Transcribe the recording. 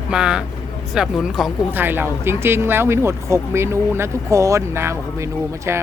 มาสนับสนุนของกรุงไทยเรา จริง ๆ แล้วมีทั้งหมด 6 เมนูนะทุกคนนะ6เมนูไม่ใช่